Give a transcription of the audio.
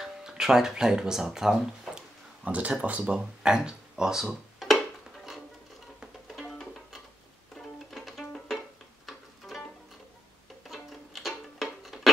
Try to play it without sound on the tip of the bow and also.